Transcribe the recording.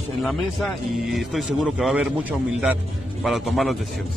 En la mesa y estoy seguro que va a haber mucha humildad para tomar las decisiones.